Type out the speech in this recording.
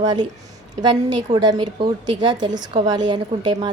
ఇవన్నీ కూడా మీరు పూర్తిగా తెలుసుకోవాలి అనుకుంటే.